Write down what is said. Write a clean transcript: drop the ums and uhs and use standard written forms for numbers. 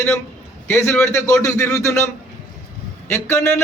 కేసులు పెడితే కోర్టుకు తిరుగుతున్నాం. ఎక్కడైనా.